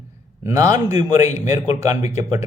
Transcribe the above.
4 முறை மேற்கோள் காண்பிக்கப்பட்டிருக்கிறது.